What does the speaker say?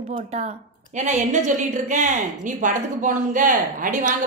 போட்டா. ஏன்னா என்ன சொல்லிட்டு இருக்கேன், நீ படத்துக்கு போகணுங்க, அடி வாங்க.